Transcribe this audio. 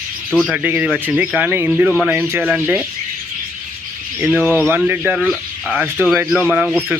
230కి ఇది వచ్చింది. కానీ ఇందులో మనం ఏం చేయాలంటే ఇందులో 1 లీటర్ ఆస్టోవైట్లో మనం